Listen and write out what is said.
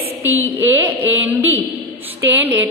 STAND, stand.